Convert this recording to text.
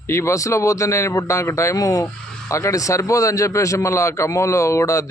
ఈ బస్సులో పోతే నేను ఇప్పుడు నాకు టైము అక్కడికి సరిపోదని చెప్పేసి మళ్ళీ ఖమ్మంలో కూడా.